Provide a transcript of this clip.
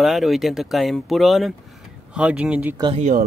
Horário, 80 km por hora, rodinha de carriola.